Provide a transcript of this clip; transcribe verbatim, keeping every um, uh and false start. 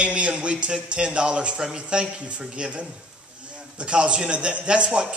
Amy and we took ten dollars from you. Thank you for giving. Because, you know, that, that's what